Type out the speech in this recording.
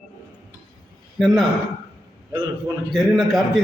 నిన్న జరిగిన కార్తీక.